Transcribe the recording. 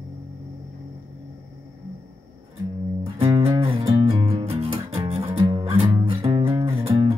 (no speech)